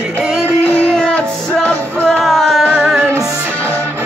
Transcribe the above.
Idiots of us.